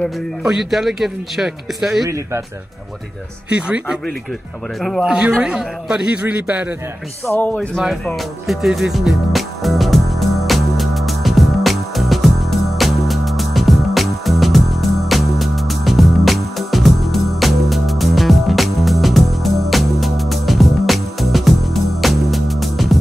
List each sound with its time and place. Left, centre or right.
0.5 s speech: centre
2.0 s a man's voice: right
3.4 s a man's voice: centre
4.7 s speech: centre
5.0 s a man's voice: centre
6.1 s a man's voice: right
7.5 s speech: centre
8.2 s music: centre